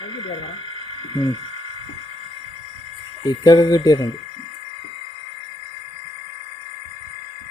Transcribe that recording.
ഇക്കൊക്കെ കിട്ടിയിട്ടുണ്ട്.